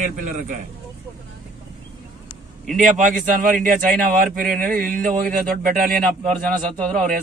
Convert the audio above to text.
Pillar रखा है। India Pakistan war, India China war period ಇಲ್ಲಿಂದ ಹೋಗಿದ್ದ ದೊಡ್ಡ ಬೆಟಾಲಿಯನ್ 10 ಜನ ಸತ್ತೋದ್ರು. ಅವ್ರ.